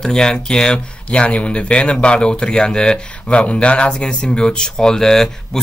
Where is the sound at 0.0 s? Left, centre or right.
Centre.